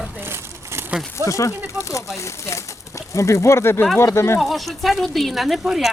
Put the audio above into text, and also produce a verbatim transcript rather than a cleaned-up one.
Це що? Вони мені не подобаються. Ну, бігборди бігбордами. Мало того, що ця людина не порядна.